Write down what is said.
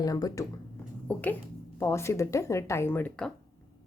Number 2. Okay, pause ചെയ്തിട്ട് time എടുക്കാം.